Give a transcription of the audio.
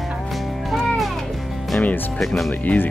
Hey. Emmy's picking up the easy